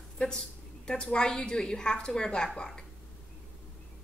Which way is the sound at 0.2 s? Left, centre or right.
Left.